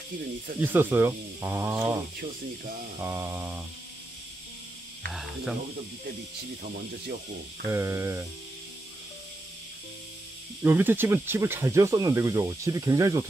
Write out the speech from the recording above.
길은 있었지. 있었어요? 아. 소를 키웠으니까. 아. 야, 참. 여기도 밑에 집이 더 먼저 지었고. 예. 요 밑에 집은 집을 잘 지었었는데, 그죠? 집이 굉장히 좋.